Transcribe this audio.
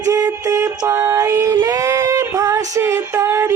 যেতে পাইলে ভাসে তারি।